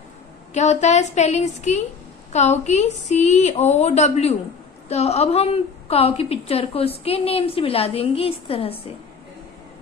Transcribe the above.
क्या होता है स्पेलिंग इसकी? काउ की COW। तो अब हम काउ की पिक्चर को उसके नेम से मिला देंगे इस तरह से।